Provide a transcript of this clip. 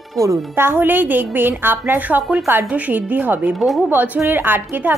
করুন, তাহলেই দেখবেন আপনার সকল কার্য সিদ্ধি হবে। বহু বছরের আটকে থাকা।